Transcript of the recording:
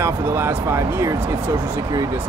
Now, for the last 5 years, it's Social Security.